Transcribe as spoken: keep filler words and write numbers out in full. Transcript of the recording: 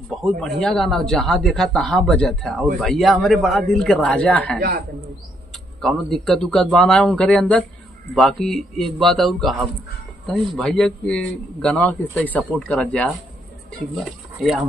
बहुत बढ़िया गाना जहाँ देखा तहाँ बजत है। और भैया हमारे बड़ा दिल के राजा हैं, कौनो दिक्कत उक्कत बाना है उनकरे अंदर। बाकी एक बात और कहा, तनी भैया के गाना के सही सपोर्ट करत जा, ठीक बा। या।